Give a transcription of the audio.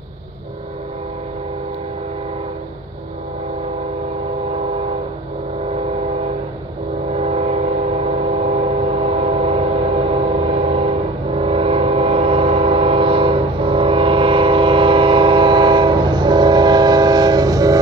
(no speech)